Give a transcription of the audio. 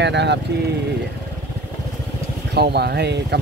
นะครับที่ เข้ามาให้กำ